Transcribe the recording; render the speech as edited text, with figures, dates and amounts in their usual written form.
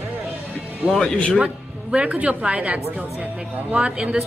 Well, usually... Where could you apply that skill set? Like, what industry?